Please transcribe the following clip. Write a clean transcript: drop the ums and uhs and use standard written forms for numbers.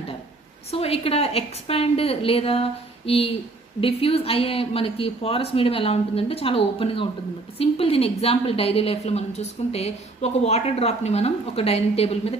అంటారు. సో ఇక్కడ ఎక్స్పాండ్ లేదా ఈ డిఫ్యూజ్ అయ్యే మనకి పోరస్ మీడియం ఎలా ఉంటుందంటే చాలా ఓపెన్గా ఉంటుంది అనమాట. సింపుల్ దీని ఎగ్జాంపుల్ డైలీ లైఫ్లో మనం చూసుకుంటే ఒక వాటర్ డ్రాప్ని మనం ఒక డైనింగ్ టేబుల్ మీద